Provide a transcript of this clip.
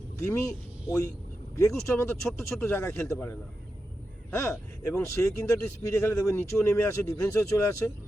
দিমি ওই গ্রেগুস্টার মতো ছোট্ট ছোট্ট জায়গায় খেলতে পারে না, হ্যাঁ, এবং সে কিন্তু একটা স্পিডে খেলে, দেখবে নিচেও নেমে আসে, ডিফেন্সেও চলে আসে।